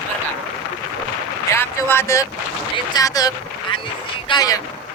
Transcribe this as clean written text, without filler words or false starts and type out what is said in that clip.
बरं का. हे आमचे वादक, हे चादक आणि हे गायक.